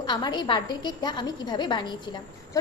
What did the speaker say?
আমার এই বার্থডে কেকটা আমি কিভাবে বানিয়েছিলাম।